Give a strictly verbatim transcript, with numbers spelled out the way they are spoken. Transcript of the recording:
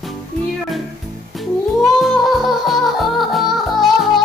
Here. Whoa!